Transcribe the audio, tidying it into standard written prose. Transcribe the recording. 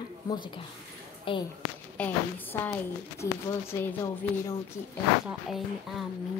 Música. É isso aí que vocês ouviram, que essa é a minha.